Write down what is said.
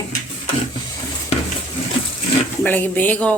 ಬೆಳಗ್ಗೆ ಬೇಗ.